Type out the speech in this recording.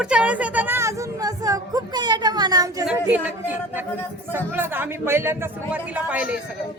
पुढच्या वेळेस येताना अजून असं खूप काही आयटम आणा आमच्यासाठी. नक्की नक्की नक्की. सगळं आम्ही पहिल्यांदा सुरुवातीला पाहिले सगळं.